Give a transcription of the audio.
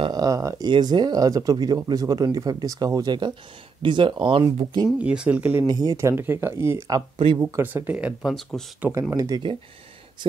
As है, जब तक वीडियो पब्लिश होगा 25 डेज का हो जाएगा। These are on booking, ये सेल के लिए नहीं है, ध्यान रखिएगा। ये आप प्री बुक कर सकते हैं एडवांस कुछ टोकन मनी देके।